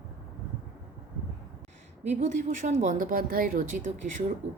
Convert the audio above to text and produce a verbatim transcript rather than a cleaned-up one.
বিভূতিভূষণ বন্দ্যোপাধ্যায় রচিত কিশোর।